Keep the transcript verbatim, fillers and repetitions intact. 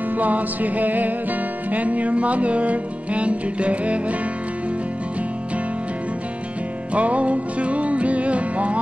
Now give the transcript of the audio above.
Flaws you had, and your mother and your dad. Oh, to live on.